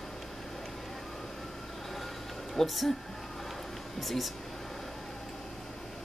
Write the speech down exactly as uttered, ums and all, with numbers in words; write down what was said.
Whoops. Oopsies.